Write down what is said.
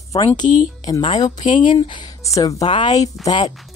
Frankie, in my opinion, survived that.